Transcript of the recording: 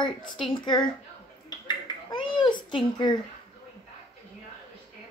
Stinker? Are you a stinker?